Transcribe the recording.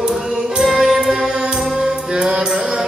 ใจนางอย่าร้าง